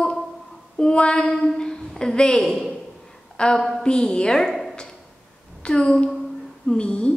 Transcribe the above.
1. They appeared to me.